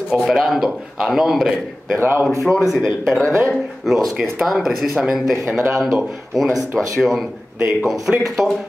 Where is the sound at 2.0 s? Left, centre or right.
Right.